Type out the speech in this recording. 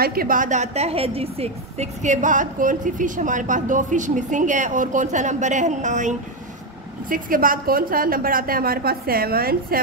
5 के बाद आता है जी 6। 6 के बाद कौन सी फ़िश हमारे पास, 2 फ़िश मिसिंग है और कौन सा नंबर है 9। 6 के बाद कौन सा नंबर आता है हमारे पास 7।